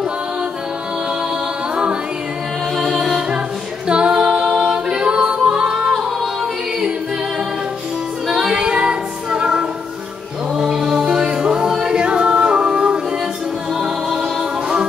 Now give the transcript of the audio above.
Хто в любові не знається, той горя не знає.